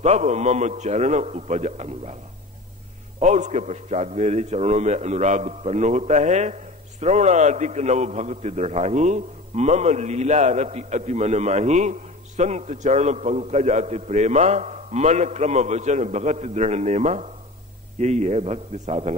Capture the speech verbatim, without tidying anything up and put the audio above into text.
तब मम चरण उपज अनुरागा, और उसके पश्चात मेरे चरणों में अनुराग उत्पन्न होता है। श्रवणादिक नव भक्ति दृढ़ाही, मम लीला रति अति मन माही, संत चरण पंकज अति प्रेमा, मन क्रम वचन भगत दृढ़ नेमा। यही है भक्ति साधना।